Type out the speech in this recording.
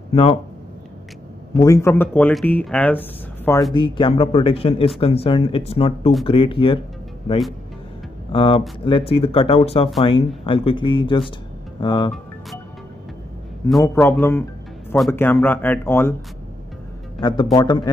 Now, moving from the quality, as far the camera protection is concerned, it's not too great here, right? Let's see, the cutouts are fine. I'll quickly just no problem for the camera at all. At the bottom.